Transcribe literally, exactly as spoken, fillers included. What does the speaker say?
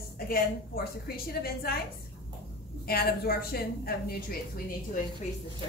Again, for secretion of enzymes and absorption of nutrients, we need to increase the